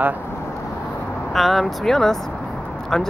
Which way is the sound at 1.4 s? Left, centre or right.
Centre.